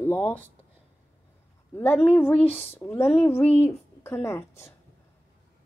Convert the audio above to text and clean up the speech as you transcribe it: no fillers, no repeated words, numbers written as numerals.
Lost. Let me reconnect.